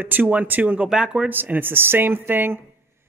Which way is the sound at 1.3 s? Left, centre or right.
Right.